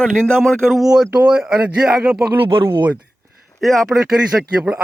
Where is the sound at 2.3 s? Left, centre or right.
Right.